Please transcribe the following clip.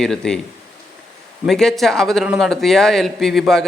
വിലയിരുത്തി. മികച്ച അവതരണം നടത്തിയ LP വിഭാഗ.